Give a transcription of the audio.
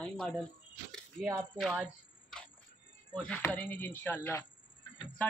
Model ये आपको आज कोशिश करेंगे जी इंशाल्लाह।